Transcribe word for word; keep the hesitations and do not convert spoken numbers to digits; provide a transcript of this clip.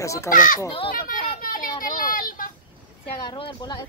Así No, porque se agarró, se agarró del volante.